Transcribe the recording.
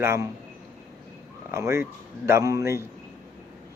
Lam. Amay dam ni.